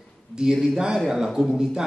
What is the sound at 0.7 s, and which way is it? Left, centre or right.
A man's voice, centre.